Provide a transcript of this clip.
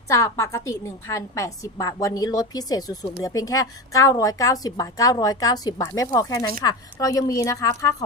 จากปกติ 1,080 บาท วันนี้ลดพิเศษสุดๆ เหลือเพียงแค่ 990 บาท 990 บาท ไม่พอแค่นั้นค่ะ เรายังมีนะคะผ้าขาว